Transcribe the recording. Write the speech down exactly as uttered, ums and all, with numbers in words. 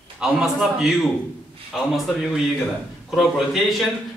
Almaslap egiw. Almaslap egiw egini. Crop rotation.